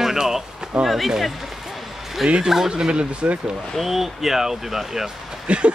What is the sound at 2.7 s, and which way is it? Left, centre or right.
Speech, right.